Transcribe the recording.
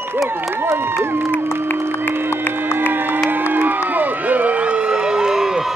From Riley Carter.